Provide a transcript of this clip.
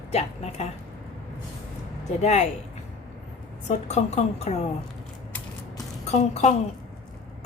จัดนะคะ จะได้ สดคล่องคล่องคลอ คล่องคล่อง。